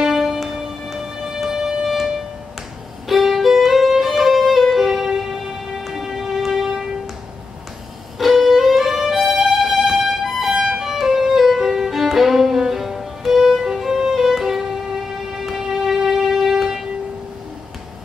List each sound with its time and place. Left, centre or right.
0.1 s music: centre
3.1 s violin: centre
5.9 s music: centre
8.2 s music: centre
11.9 s violin: centre
14.1 s music: centre
15.7 s music: centre